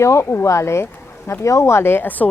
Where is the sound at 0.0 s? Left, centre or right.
Left.